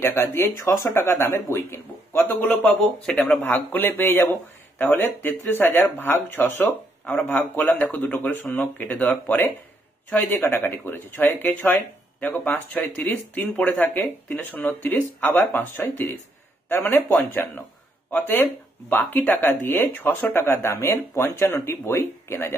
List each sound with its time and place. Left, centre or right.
0.0 s speech: left
2.6 s speech: centre
3.4 s speech: left